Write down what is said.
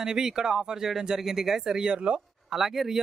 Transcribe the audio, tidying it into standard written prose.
అనేవి ఇక్కడ ఆఫర్ చేయడం జరిగింది గైస్ రియర్ లో. అలాగే రియర్.